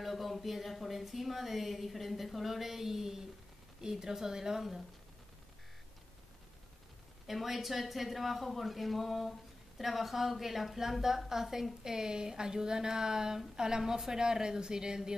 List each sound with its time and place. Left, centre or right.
0.0 s speech: centre
7.2 s speech: centre